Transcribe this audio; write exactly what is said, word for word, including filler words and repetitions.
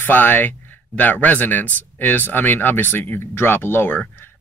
That resonance is, I mean, obviously you drop lower.